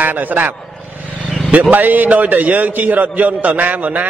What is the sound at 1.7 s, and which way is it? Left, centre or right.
A man's voice, right.